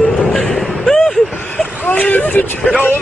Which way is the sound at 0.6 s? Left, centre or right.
Centre.